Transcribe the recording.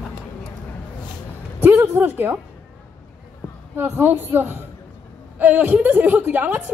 뒤에서부터 틀어줄게요. 자, 가봅시다. 이거 힘드세요? 그 양아치.